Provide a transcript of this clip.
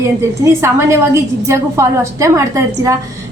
ಅಂತ ಹೇಳ್ತೀನಿ. ಸಾಮಾನ್ಯವಾಗಿ ಜಿಗ್ಜಾಗು ಫಾಲು ಅಷ್ಟೇ ಮಾಡ್ತಾ ಇರ್ತೀರಾ.